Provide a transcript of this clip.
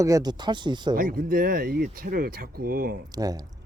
탈 수 있어요. 아니 근데 이게 차를 자꾸 네.